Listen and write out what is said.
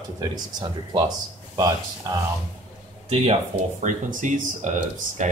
To 3600 plus, but DDR4 frequencies are scaled.